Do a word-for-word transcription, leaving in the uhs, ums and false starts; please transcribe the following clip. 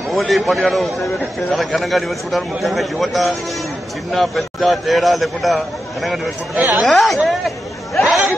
హోలీ పండుగను చాలా ఘనంగా నిర్వహించుకుంటారు. ముఖ్యంగా యువత చిన్న పెద్ద తేడా లేకుండా ఘనంగా నిర్వహించుకుంటున్నారు.